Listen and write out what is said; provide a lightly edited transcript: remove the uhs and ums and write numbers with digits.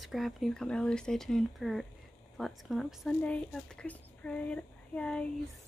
Subscribe, new comment below. Stay tuned for what's going up Sunday of the Christmas parade. Bye guys.